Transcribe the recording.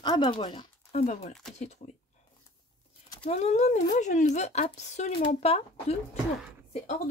Ah bah voilà. Ah bah voilà, j'ai trouvé. Non, non, non, mais moi je ne veux absolument pas de tour. C'est hors.